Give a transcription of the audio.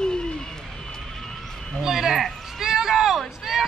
Look at that. Still going, still.